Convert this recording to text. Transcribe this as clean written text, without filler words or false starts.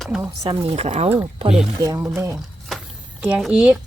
เอาซ้ำนี้ก็เอาพอได้แกงมื้อแลง แกงอีก